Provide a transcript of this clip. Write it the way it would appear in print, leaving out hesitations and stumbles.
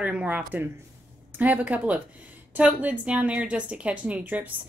In more often. I have a couple of tote lids down there just to catch any drips.